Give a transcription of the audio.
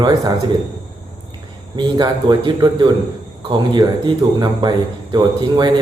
131 มีการตรวจยึดรถยนต์ของเหยื่อที่ถูกนำไปจอดทิ้งไว้ใน